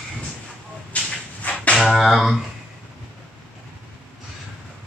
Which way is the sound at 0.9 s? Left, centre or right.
Left.